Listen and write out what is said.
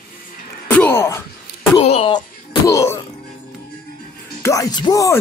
Guys, run!